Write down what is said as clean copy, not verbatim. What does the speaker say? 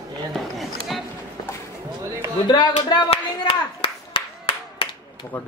గుడ్రా గుడ్రా bowling రా. ఒక.